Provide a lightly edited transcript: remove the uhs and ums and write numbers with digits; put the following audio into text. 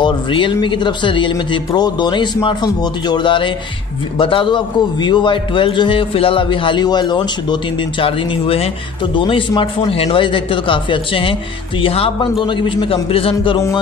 और Realme की तरफ से Realme 3 Pro। दोनों ही स्मार्टफोन बहुत ही जोरदार है। बता दूं आपको Vivo Y12 जो है फिलहाल अभी हाल ही हुआ है लॉन्च, 2-3 दिन 4 दिन ही हुए हैं। तो दोनों ही smartphone hand wise देखते तो काफ़ी अच्छे हैं। तो यहाँ पर दोनों के बीच में कंपेरिजन करूँगा।